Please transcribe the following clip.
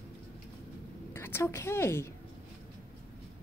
That's okay.